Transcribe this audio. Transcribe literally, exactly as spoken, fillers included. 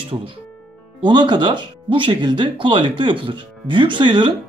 Eşit olur. ona kadar bu şekilde kolaylıkla yapılır. Büyük sayıların